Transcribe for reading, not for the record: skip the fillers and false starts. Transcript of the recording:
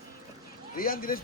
Riyan Dinesh.